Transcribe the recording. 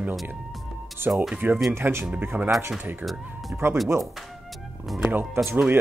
Million. So if you have the intention to become an action taker, you probably will. You know, that's really it.